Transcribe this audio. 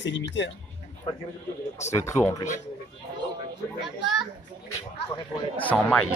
C'est limité. Hein. Ça doit être lourd en plus. C'est en maille.